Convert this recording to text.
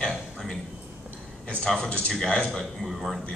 Yeah, I mean, it's tough with just two guys, but we weren't the